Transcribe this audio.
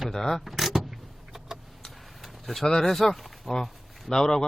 입니다. 자, 전화를 해서 나오라고.